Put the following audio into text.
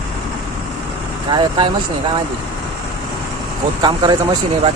काय काय मशीन आहे काय माहिती, खोदकाम करायचं मशीन आहे बाकी.